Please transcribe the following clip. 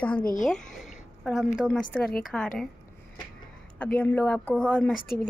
कहाँ गई है, और हम तो मस्त करके खा रहे हैं। अभी हम लोग आपको और मस्ती भी।